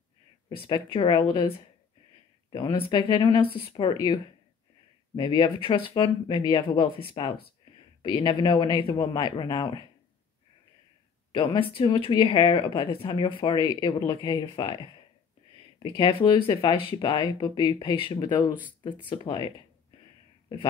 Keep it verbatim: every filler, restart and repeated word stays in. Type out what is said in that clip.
Respect your elders. Don't expect anyone else to support you. Maybe you have a trust fund, maybe you have a wealthy spouse, but you never know when either one might run out. Don't mess too much with your hair, or by the time you're forty, it would look eighty-five. Be careful whose advice you buy, but be patient with those that supply it. If